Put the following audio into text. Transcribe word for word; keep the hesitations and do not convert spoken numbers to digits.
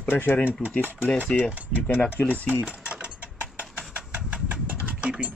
Pressure into this place here. You can actually see keeping.